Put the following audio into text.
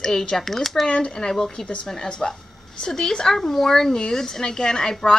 A Japanese brand, and I will keep this one as well. So these are more nudes, and again, I brought